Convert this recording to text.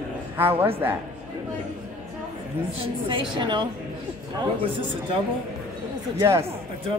How was that? Sensational. What was this, a double? Yes. A double.